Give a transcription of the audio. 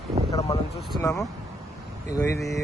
ఇక్కడ మనం చూస్తున్నాము, ఇది.